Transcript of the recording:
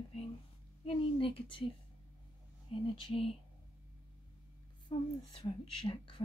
Removing any negative energy from the throat chakra.